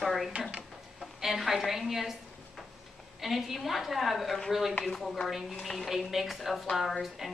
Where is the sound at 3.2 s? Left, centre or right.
Centre.